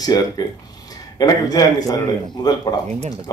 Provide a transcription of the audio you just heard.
இருக்கு. எனக்கு விஜய் ஆண்டனி சாரோட முதல் படம்.